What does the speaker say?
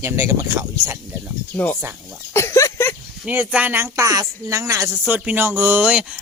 ยามใดก็มาเข้าอยู่สั่นแล้วเนาะ เนาะ สั่งว่า นี่จ้าหนังตาหนังหน้าสดๆ พี่น้องเอ้ย